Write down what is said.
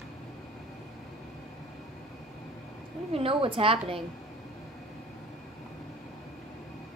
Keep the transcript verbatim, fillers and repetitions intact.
I don't even know what's happening.